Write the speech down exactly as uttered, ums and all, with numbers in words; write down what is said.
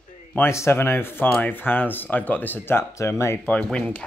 My seven oh five has, I've got this adapter made by WinCam.